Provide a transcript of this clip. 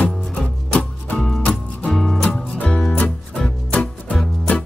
(no speech)